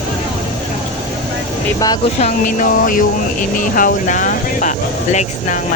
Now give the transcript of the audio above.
May bago siyang menu, yung inihaw na legs ng